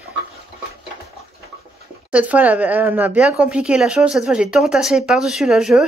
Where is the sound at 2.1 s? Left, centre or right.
Centre.